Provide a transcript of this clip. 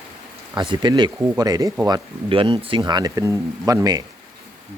อาจสิเป็นเลขคู่ก็ได้เด้เพราะว่าเดือนสิงหาเนี่ยเป็นวันแม่